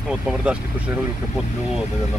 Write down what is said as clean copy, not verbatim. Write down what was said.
Ну вот по мордашке, то, что я говорю, капот крыло, наверное,